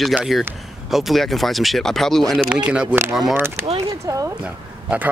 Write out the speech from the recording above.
Just got here. Hopefully I can find some shit. I probably will end up linking up with Marmar. Will I get towed? No. I probably.